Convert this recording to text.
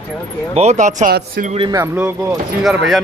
बहुत अच्छा। आज सिलगुड़ी में हम लोगों को सिंगर भैया।